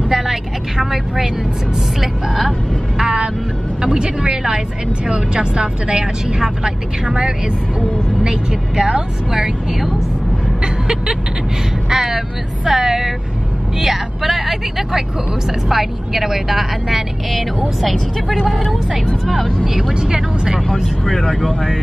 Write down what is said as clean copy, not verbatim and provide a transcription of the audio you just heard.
They're like a camo print slipper, and we didn't realise until just after they actually have like the camo is all naked girls wearing heels. So yeah, but I think they're quite cool, so it's fine, you can get away with that. And then in All Saints, you did really well in All Saints as well, didn't you? What did you get in All Saints? For 100 quid I got a